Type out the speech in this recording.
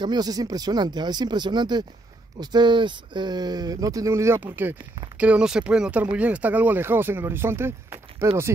Amigos, es impresionante, es impresionante. Ustedes no tienen una idea porque creo no se puede notar muy bien, están algo alejados en el horizonte, pero sí.